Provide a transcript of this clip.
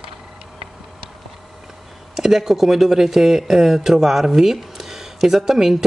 Ed ecco come dovrete trovarvi, esattamente.